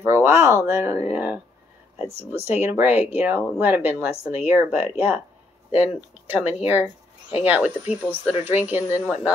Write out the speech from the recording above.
For a while, then, yeah, I was taking a break, you know. It might have been less than a year, but yeah. Then come in here, hang out with the peoples that are drinking and whatnot.